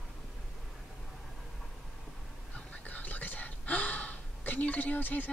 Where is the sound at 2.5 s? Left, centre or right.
Left.